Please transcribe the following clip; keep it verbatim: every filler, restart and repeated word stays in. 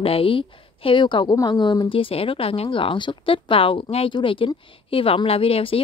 Để theo yêu cầu của mọi người, mình chia sẻ rất là ngắn gọn, xúc tích vào ngay chủ đề chính. Hy vọng là video sẽ giúp.